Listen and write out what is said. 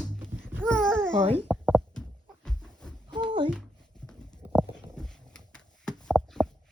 Hi. Hi.